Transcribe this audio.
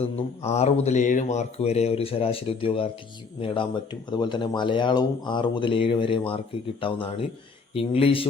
നിന്നും 6 മുതൽ 7 മാർക്ക് വരെ ഒരു ശരാശരി ഉദ്യോഗാർത്ഥിക്ക് നേടാൻ പറ്റും. അതുപോലെ തന്നെ മലയാളവും 6 മുതൽ 7 വരെ മാർക്ക് കിട്ടാവുന്നതാണ്. ഇംഗ്ലീഷും.